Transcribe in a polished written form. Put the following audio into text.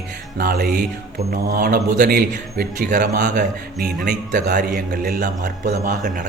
நாளை பொன்னான புதனில் வெற்றிகரமாக நீ நினைத்த காரியங்கள் எல்லாம் அற்புதமாக.